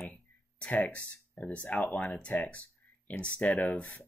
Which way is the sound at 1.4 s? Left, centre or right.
Left.